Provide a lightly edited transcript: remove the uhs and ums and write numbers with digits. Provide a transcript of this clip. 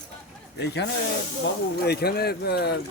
এইখানে বাবু, এইখানে।